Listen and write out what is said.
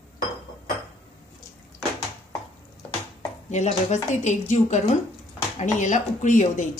याला व्यवस्थित एकजीव करून आणि याला उकळी येऊ द्यायची.